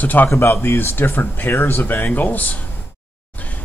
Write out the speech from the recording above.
To talk about these different pairs of angles.